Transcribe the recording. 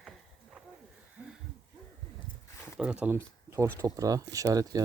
Toprak atalım. Torf toprağı işaret geldi.